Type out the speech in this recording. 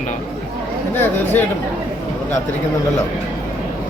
പിന്നെ തീർച്ചയായിട്ടും നമ്മൾ കാത്തിരിക്കുന്നുണ്ടല്ലോ.